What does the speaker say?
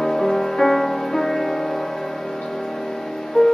(no speech)